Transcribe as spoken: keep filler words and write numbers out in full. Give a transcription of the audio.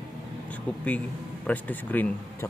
Scoopy Prestige Green.